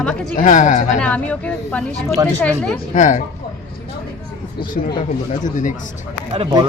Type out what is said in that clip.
আমাকে জিজ্ঞেস করছে, মানে আমি ওকে পানিশ করতে চাইলে। হ্যাঁ, কোশ্চেন ওটা হলো না যে নেক্সট। আরে বলো।